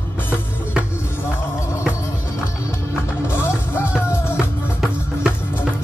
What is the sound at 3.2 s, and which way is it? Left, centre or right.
Music, left.